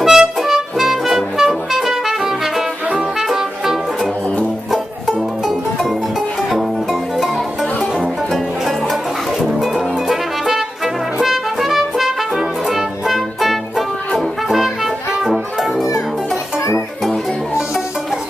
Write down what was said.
(no speech)